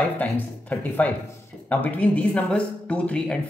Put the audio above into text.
times 35. Now between these numbers 2, 3 and